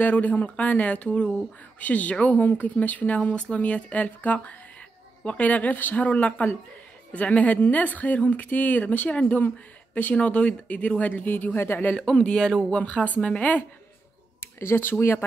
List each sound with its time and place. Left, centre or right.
0.0 s speech: left
11.9 s speech: centre
12.8 s speech: left
14.4 s speech: left